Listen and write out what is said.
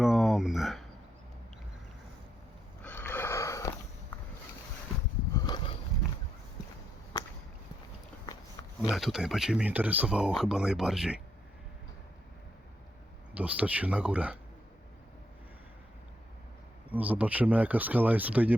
Ogromny. Ale tutaj będzie mnie interesowało chyba najbardziej. Dostać się na górę. No zobaczymy, jaka skala jest tutaj.